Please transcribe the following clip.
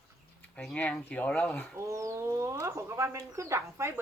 ไปแง่งเขียวแล้ว โอ้ ข้อยก็ว่ามันคือดังไฟเบิด